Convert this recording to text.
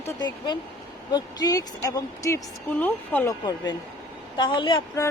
দেখবেন এবং ট্রিক্স এবং টিপসগুলো ফলো করবেন, তাহলে আপনার।